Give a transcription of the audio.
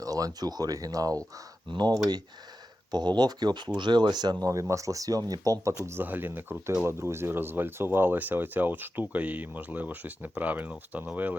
Ланцюг оригінал новий. Поголовки обслужилися, нові маслосйомні, помпа тут взагалі не крутила, друзі, розвальцювалася оця от штука, її, можливо, щось неправильно встановили.